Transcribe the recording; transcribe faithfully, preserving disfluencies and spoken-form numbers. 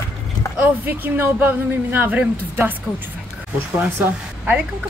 О, Вики, много бавно ми минава времето в даскал, човек. Какво ще правим сега? Айде към.